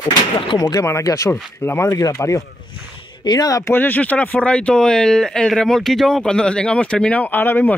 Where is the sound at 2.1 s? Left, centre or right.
Left.